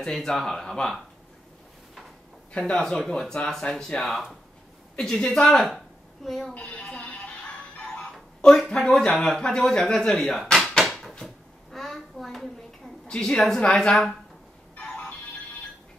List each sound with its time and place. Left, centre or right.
0.0 s speech: centre
2.5 s speech: centre
6.5 s speech: left
7.7 s music: centre
8.5 s speech: centre
10.5 s drawer open or close: centre
11.2 s a sound: centre
13.2 s speech: centre